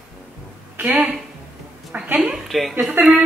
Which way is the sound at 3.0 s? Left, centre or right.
Right.